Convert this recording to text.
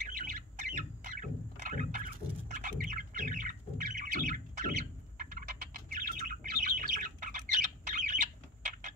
(no speech)